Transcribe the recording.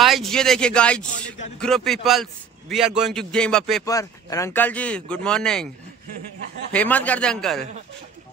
Guys, ये देखिए guys, group peoples, we are going to game a paper. And uncle ji, good morning. Famous कर दे uncle.